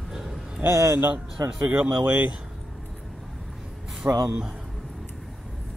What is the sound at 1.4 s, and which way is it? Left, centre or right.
Speech, right.